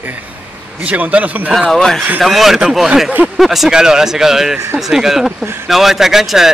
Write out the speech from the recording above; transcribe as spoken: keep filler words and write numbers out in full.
Guille, contanos un poco. Ah, bueno, está muerto, pobre. Hace calor, hace calor, hace calor. No, bueno, esta cancha.